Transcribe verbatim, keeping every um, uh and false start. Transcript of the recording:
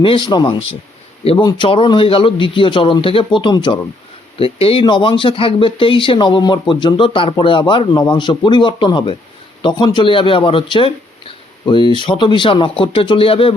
মেষ নবাংশে এবং চরণ হয়ে গেল দ্বিতীয় চরণ থেকে প্রথম চরণ। তো এই নবাংশে থাকবে তেইশে নভেম্বর পর্যন্ত, তারপরে আবার নবাংশ পরিবর্তন হবে, তখন চলে যাবে আবার হচ্ছে ওই শতভিষা নক্ষত্রে চলে যাবে।